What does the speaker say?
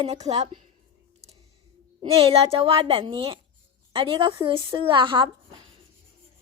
นะครับ นี่เราจะวาดแบบนี้ อันนี้ก็คือเสื้อครับ